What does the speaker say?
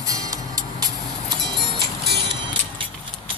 (no speech)